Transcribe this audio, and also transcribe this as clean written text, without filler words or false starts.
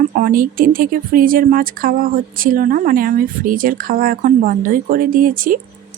অনেক দিন থেকে ফ্রিজের মাছ খাওয়া হচ্ছিল না, মানে আমি ফ্রিজের খাওয়া এখন বন্ধই করে দিয়েছি।